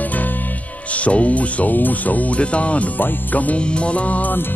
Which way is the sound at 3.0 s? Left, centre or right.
Left.